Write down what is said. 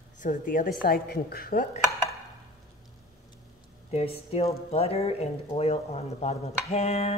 So that the other side can cook. There's still butter and oil on the bottom of the pan.